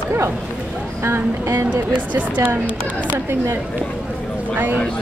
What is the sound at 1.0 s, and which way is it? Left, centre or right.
Speech, right.